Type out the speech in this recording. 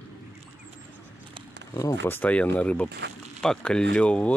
Ну, постоянно рыба поклевывает.